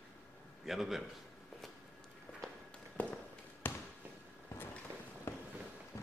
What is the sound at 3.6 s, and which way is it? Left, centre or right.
Basketball bounce, left.